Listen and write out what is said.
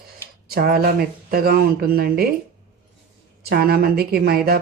చాలా మెత్తగా ఉంటుందండి. చాలా మందికి మైదా.